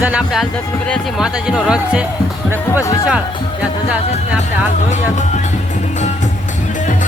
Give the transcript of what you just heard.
આપણે હાલ દર્શન કરીએ છીએ. માતાજીનો રથ છે અને ખૂબ જ વિશાળ ત્યાં ધજા છે. તમે આપણે હાલ જોઈ રહ્યા છો.